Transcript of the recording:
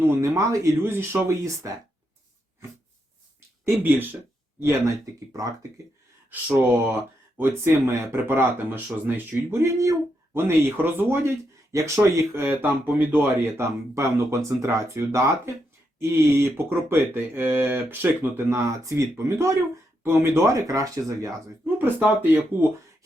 Ну, не мали ілюзій, що ви їсте. Тим більше, є навіть такі практики, що оцими препаратами, що знищують бур'янів, вони їх розводять. Якщо їх там помідорі там певну концентрацію дати і покропити, пшикнути на цвіт помідорів, помідори краще зав'язують. Ну, представте, яку